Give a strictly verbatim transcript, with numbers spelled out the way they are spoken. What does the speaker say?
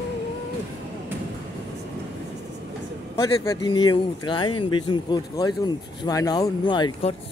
Heute fährt die Linie U drei ein bisschen Rotkreuz und Schweinau nur ein kurz.